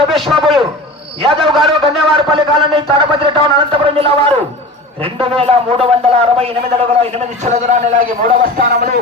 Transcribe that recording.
రమేష్ బాబు యాదవ్ గారు, Gannevaripalli colony, Tadipatri town, Anantapuram జిల్లా వారు 2368 అడుగుల 8 ఇంచుల దూరాన్ని లాగి మూడవ స్థానంలో.